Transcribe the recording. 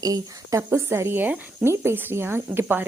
ஏய் தப்பு சரிய நீ பேசுறியா, இங்கே பாரு.